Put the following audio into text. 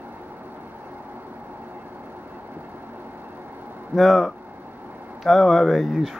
No, I don't have any use.